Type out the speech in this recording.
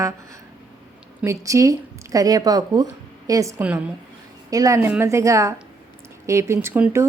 మిర్చి, కరివేపాకు వేసుకున్నాము. ఇలా నెమ్మదిగా వేపించుకుంటూ.